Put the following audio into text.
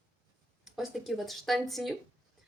Ось такі от штанці.